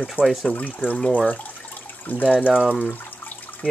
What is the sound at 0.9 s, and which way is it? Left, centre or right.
Speech, centre.